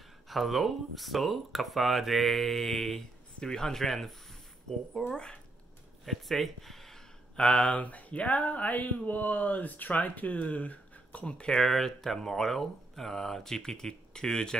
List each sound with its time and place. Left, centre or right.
0.3 s speech: centre
3.3 s speech: centre
5.1 s speech: left
6.0 s speech: centre
7.3 s speech: left
11.6 s speech: centre